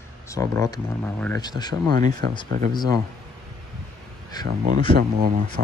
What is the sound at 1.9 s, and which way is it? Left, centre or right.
Speech, right.